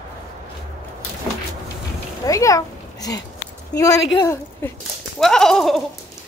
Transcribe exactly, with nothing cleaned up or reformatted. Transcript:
There you go. You wanna go? Whoa!